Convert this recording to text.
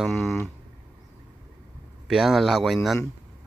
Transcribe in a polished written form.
배양을 하고 있는.